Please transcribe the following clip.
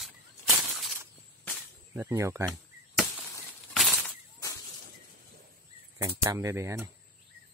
Rất nhiều cành. Cành tăm bé bé này.